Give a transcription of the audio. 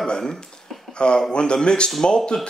When the mixed multitude